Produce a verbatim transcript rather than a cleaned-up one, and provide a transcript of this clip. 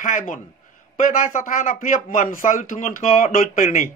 ខែមុន ពេលដែលស្ថានភាពមិនសូវធ្ងន់ធ្ងរដូចពេលនេះ។